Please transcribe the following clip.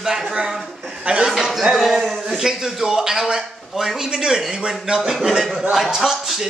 Background, and I knocked the door. He came to the door, and I went, "What you been doing?" And he went, "Nothing." And then I touched him.